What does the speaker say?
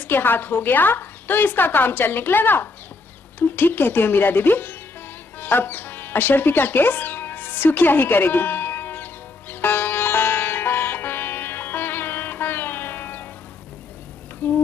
इसके हाथ हो गया तो इसका काम चल निकलेगा। तुम ठीक कहती हो मीरा देवी, अब अशर्फी का केस सुखिया ही करेगी।